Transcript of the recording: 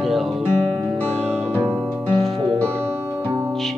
Out round 4.